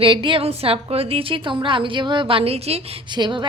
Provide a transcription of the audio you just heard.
Ready এবং serve করে দিয়েছি। তোমরা আমি যেভাবে বানিয়েছি সেভাবে।